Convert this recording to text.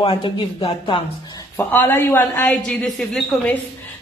Want to give God thanks. For all of you on IG, this is Likkle Miss.